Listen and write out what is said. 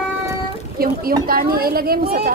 Yung kanin, ilagay mo sa taas.